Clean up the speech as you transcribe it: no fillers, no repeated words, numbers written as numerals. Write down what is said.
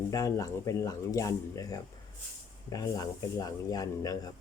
ด้านหลังเป็นหลังยันนะครับ ด้านหลังเป็นหลังยันนะครับ